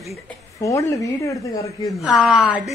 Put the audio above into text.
ഫോണിൽ വീഡിയോ എടുത്ത് കറക്കിയെന്ന്.